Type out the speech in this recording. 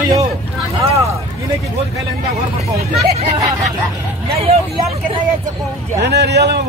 यौ। हां, ई नहीं कि भोज खाइ ले हिनका घर पर पहुंच जाए। नहीं यौ, रियल के नहीं है से पहुंच जाए। नहीं, रियल में।